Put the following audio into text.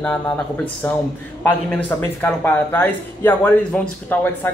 Na competição, Pague Menos também ficaram para trás e agora eles vão disputar o